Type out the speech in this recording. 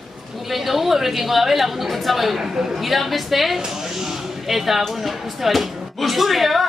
Guk egin dugu, eurek egingo dabe, lagunduko txau gidan beste, eta, bueno, beste barik. Busturik ere.